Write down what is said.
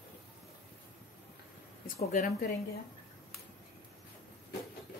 इसको गरम करेंगे हम।